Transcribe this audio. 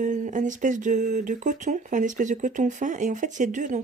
Un espèce de coton, enfin un espèce de coton fin. Et en fait, c'est deux dans